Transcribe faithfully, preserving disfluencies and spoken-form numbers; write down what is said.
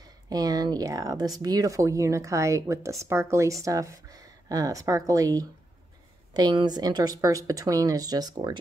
And yeah, this beautiful unakite with the sparkly stuff, uh, sparkly things interspersed between is just gorgeous.